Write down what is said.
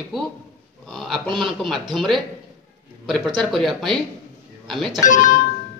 ଆପଣମାନଙ୍କ ମାଧ୍ୟମରେ ପରିପ୍ରଚାର କରିବା ପାଇଁ ଆମେ ଚାହିଁବୁ।